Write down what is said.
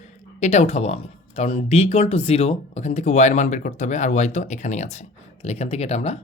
এটা উঠাবো আমি, কারণ D equal to 0, ওখান থেকে ওয়াইয়ের মান বের করতে হবে, আর ওয়াই তো এখানেই আছে। তাহলে এখান থেকে এটা আমরা